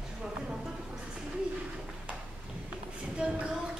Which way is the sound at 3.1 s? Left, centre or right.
Right.